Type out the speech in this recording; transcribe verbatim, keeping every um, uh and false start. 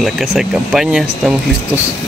La casa de campaña, estamos listos.